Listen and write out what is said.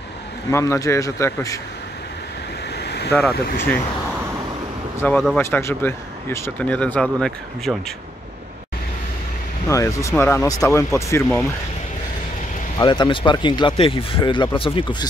Mam nadzieję, że to jakoś da radę później załadować tak, żeby jeszcze ten jeden załadunek wziąć. No jest 8 rano, stałem pod firmą, ale tam jest parking dla tych i dla pracowników.